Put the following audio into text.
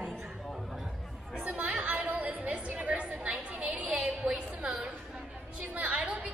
ค่ะ So my idol is Miss Universe of 1988, Boy Simone. She's my idol.